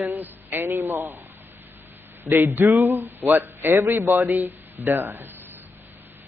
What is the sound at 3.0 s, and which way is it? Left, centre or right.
Speech, right.